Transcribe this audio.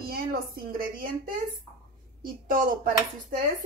Bien los ingredientes y todo para si ustedes